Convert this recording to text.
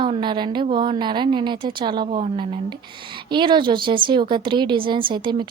ఉన్నారండి? బాగున్నారా? నేనైతే చాలా బాగున్నానండి. ఈరోజు వచ్చేసి ఒక 3 డిజైన్స్ అయితే మీకు.